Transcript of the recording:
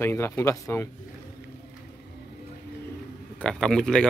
Ainda na fundação. Vai ficar muito legal.